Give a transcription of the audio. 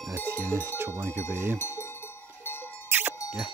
Evet, yeni çoban köpeğim. Gel.